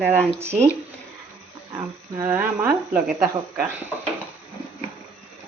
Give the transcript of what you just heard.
রাঁধছি, আপনারা আমার লগে থাকউক্কা।